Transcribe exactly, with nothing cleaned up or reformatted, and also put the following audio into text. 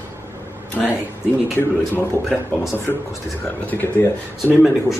Nej, det är inget kul att liksom hålla på och preppa massa frukost till sig själv. Jag tycker att det är... Så ni människor som